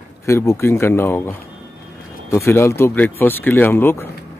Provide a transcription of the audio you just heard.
फिर बुकिंग करना होगा। तो फिलहाल तो ब्रेकफास्ट के लिए हम लोग।